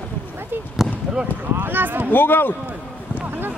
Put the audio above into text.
Угол.